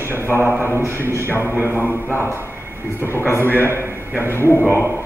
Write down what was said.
22 lata dłuższy niż ja w ogóle mam lat. Więc to pokazuje, jak długo.